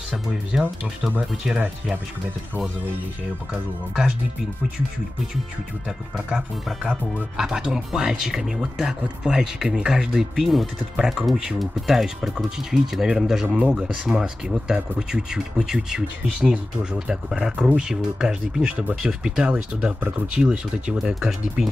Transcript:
С собой взял, чтобы вытирать тряпочку. У меня тут розовая есть, я ее покажу вам. Каждый пин по чуть-чуть, по чуть-чуть, вот так вот прокапываю, прокапываю, а потом пальчиками, вот так вот пальчиками, каждый пин вот этот прокручиваю, пытаюсь прокрутить, видите, наверное, даже много смазки, вот так вот, по чуть-чуть, по чуть-чуть. И снизу тоже вот так вот прокручиваю каждый пин, чтобы все впиталось туда, прокрутилось, вот эти вот, каждый пин.